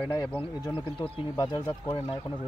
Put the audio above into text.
না এবং এই জন্য কিন্তু তিনি বাজারজাত করেন না, এখনো।